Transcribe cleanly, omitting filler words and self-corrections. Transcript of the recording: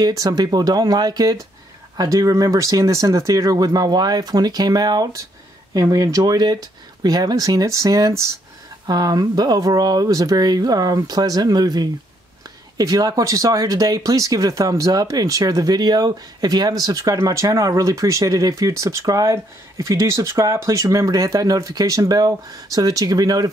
It. Some people don't like it. I do remember seeing this in the theater with my wife when it came out, and we enjoyed it. We haven't seen it since. But overall, it was a very pleasant movie. If you like what you saw here today, please give it a thumbs up and share the video. If you haven't subscribed to my channel, I really appreciate it if you'd subscribe. If you do subscribe, please remember to hit that notification bell so that you can be notified.